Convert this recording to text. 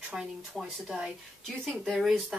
Training twice a day. Do you think there is that